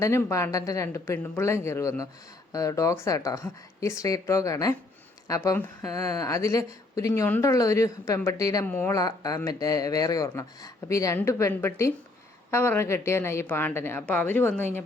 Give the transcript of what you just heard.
പാണ്ടനും പാണ്ടന്റെ രണ്ട് പെണ്ണുമ്പിള്ളയും കയറി വന്നു. ഡോഗ്സാട്ടോ, ഈ സ്ട്രീറ്റ് ഡോഗാണേ. അപ്പം അതിൽ ഒരു ഞൊണ്ടുള്ള ഒരു പെൺപട്ടിയുടെ മോള മറ്റേ വേറെ ഒരെണ്ണം. അപ്പോൾ ഈ രണ്ട് പെൺപട്ടിയും അവരുടെ കെട്ടിയവനായി ഈ പാണ്ടന്. അപ്പോൾ അവർ വന്നു കഴിഞ്ഞപ്പോൾ.